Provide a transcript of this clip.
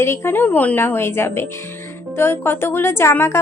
এখানেও বন্যা হয়ে যাবে। তো কতগুলো জামা।